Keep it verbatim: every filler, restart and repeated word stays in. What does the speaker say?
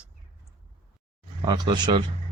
Arkadaşlar.